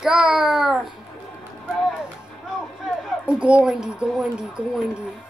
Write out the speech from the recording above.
Grr. Oh, goal line D, goal line D, goal line D.